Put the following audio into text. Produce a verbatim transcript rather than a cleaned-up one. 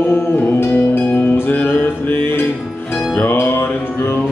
In earthly gardens grow.